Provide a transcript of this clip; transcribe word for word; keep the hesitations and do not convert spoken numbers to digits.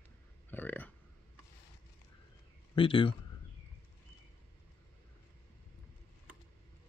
There we go. Redo.